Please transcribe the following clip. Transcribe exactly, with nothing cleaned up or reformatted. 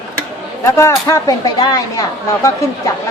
แล้วก็ถ้าเป็นไปได้เนี่ยเราก็ขึ้นจาก